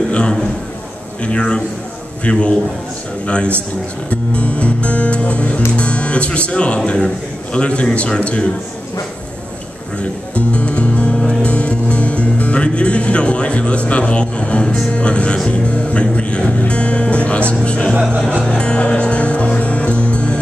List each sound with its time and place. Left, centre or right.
0.1 s a man's voice: centre
10.3 s music: left